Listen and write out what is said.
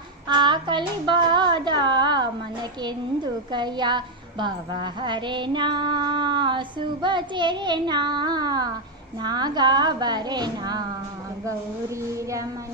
ఆకలి బాధ మనకెందుకయ్యా. భవహరేనా శుభచరణా నాగాభరణా గౌరీ రమణ.